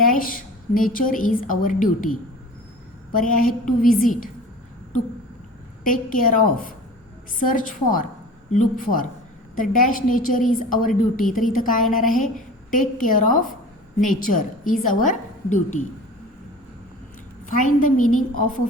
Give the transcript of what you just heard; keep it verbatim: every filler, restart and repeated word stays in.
Dash nature is our duty. पर्याय आहेत to visit, to take care of, search for, look for. तर dash nature is our duty, तर इथं काय येणार आहे? Take care of nature is our duty. Find the meaning of a.